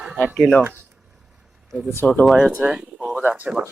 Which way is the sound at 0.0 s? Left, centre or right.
Centre.